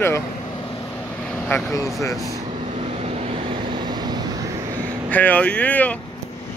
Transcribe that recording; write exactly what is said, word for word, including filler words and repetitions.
How cool is this? Hell yeah!